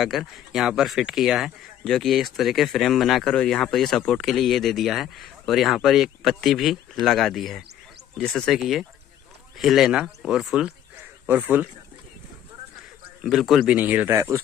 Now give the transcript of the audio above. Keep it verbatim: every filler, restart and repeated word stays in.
कर यहाँ पर फिट किया है, जो कि ये इस तरह के फ्रेम बनाकर और यहाँ पर ये सपोर्ट के लिए ये दे दिया है और यहाँ पर एक पत्ती भी लगा दी है जिससे कि ये हिले ना और फुल और फुल बिल्कुल भी नहीं हिल रहा है। उस।